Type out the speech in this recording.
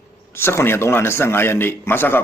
17ရက်3လ25ရက်နေ့မဆခ။